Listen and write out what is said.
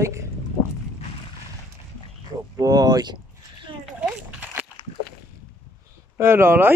Good boy. They're all right.